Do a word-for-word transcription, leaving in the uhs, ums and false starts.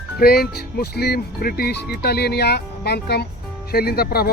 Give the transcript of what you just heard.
French, मुस्लिम, British, Italian या बांधकाम शैलींचा प्रभाव.